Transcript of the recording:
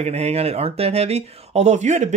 Going to hang on it aren't that heavy. Although if you had a